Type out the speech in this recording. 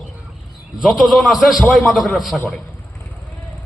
যতজন আছে সবাই মাদকের ব্যবসা করে।